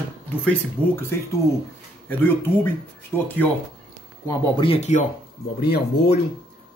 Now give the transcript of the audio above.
Do Facebook, eu sei que tu é do YouTube. Estou aqui, ó, com a abobrinha aqui, ó. Abobrinha, o molho.